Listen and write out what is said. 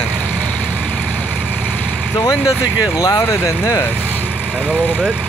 So when does it get louder than this? In a little bit.